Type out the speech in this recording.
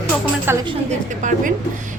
রকমের কালেকশন দেখতে পারবেন।